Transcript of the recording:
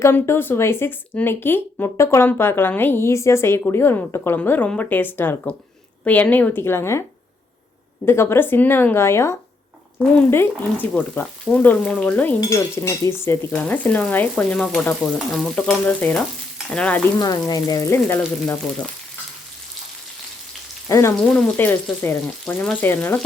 Welcome to சுவை 6. இன்றைக்கி முட்டை குழம்பு பார்க்கலாங்க. ஈஸியாக செய்யக்கூடிய ஒரு முட்டை குழம்பு, ரொம்ப டேஸ்ட்டாக இருக்கும். இப்போ எண்ணெய் ஊற்றிக்கலாங்க. இதுக்கப்புறம் சின்ன வெங்காயம், பூண்டு, இஞ்சி போட்டுக்கலாம். பூண்டு ஒரு 3 பல்லும், இஞ்சி ஒரு சின்ன பீஸ் சேர்த்திக்கலாங்க. சின்ன வெங்காயம் கொஞ்சமாக போட்டால் போதும். நம்ம முட்டை குழம்பு தான் செய்கிறோம், அதனால் அதிகமாக வெங்காயம் தேவையில்லை, இந்த அளவுக்கு இருந்தால் போதும். அது நான் 3 முட்டையை வச்சு தான் செய்கிறேங்க. கொஞ்சமாக செய்கிறதுனால.